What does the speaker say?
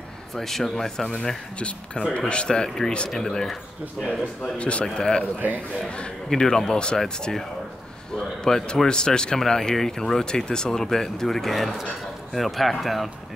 If I shove my thumb in there, just kind of push that grease into there. Just a little. Just like that. You can do it on both sides too. But to where it starts coming out here, you can rotate this a little bit and do it again, and it'll pack down.